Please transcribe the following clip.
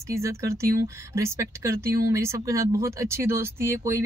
की इज्जत करती हूँ, रिस्पेक्ट करती हूँ, मेरी सबके साथ बहुत अच्छी दोस्ती है। कोई भी।